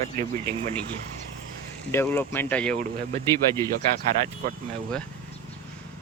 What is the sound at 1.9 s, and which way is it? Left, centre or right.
Speech, centre.